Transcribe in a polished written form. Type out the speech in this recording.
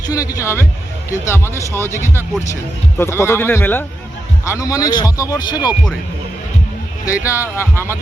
কিছু না কিছু হবে, কিন্তু আমাদের সহযোগিতা করছেন। কতদিনের মেলা? আনুমানিক শতবর্ষের ওপরে। তো এটা আমাদের।